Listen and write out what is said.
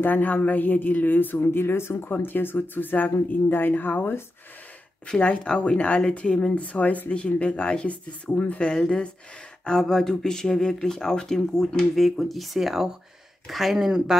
Dann haben wir hier die Lösung. Die Lösung kommt hier sozusagen in dein Haus, vielleicht auch in alle Themen des häuslichen Bereiches, des Umfeldes. Aber du bist hier wirklich auf dem guten Weg und ich sehe auch keinen